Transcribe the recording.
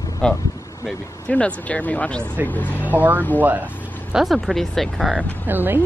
Oh, maybe. Who knows if Jeremy watches. Take this hard left. That's a pretty sick car. Hello.